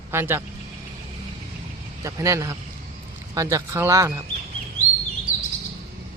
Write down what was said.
พันจาก จับให้แน่นนะครับ พันจากข้างล่างนะครับ